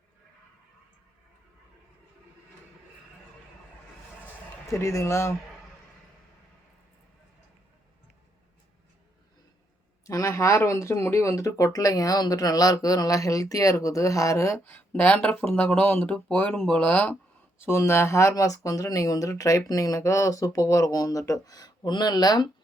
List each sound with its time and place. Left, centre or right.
4.7 s speech: left
10.0 s speech: left
14.6 s speech: left
17.7 s speech: left